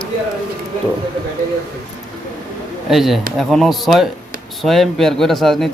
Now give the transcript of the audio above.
তো এই যে এখনও 6 এম্পিয়ার করে চার্জ নিতে।